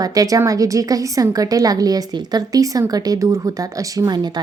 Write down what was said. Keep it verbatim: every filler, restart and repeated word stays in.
त्याच्या मागे जी काही संकटे लागली असतील तर ती संकटे दूर होतात अशी मान्यता.